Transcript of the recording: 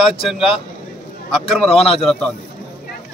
యథేచ్ఛంగా అక్రమ రవాణా జరుగుతోంది.